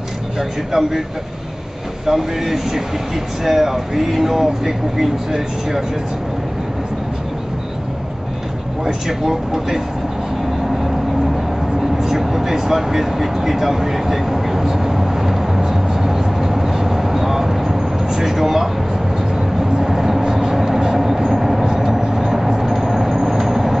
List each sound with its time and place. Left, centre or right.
0.4 s speech: centre
2.0 s speech: centre
8.8 s speech: centre
11.8 s vehicle: centre